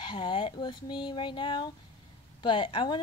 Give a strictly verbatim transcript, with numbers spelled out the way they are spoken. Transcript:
Pet with me right now, but I want